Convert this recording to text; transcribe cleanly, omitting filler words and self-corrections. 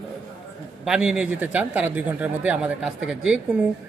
বানিয়ে নিয়ে যেতে চান, তারা 2 ঘন্টার মধ্যে আমাদের কাছ থেকে যে কোনো